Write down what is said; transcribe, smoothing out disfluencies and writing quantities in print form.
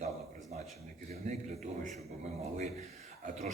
Недавно призначений керівник для того, щоб ми могли трошки.